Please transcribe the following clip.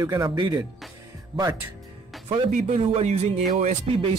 You can update it. But for the people who are using AOSP based